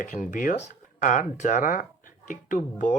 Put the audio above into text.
দেখেন ভিউয়ার্স, আর যারা একটু বড়।